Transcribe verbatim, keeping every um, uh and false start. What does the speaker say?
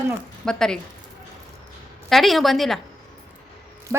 ನೋಡು, ಬರ್ತಾರೆ ಈಗ. ತಡಿ, ಇನ್ನೂ ಬಂದಿಲ್ಲ.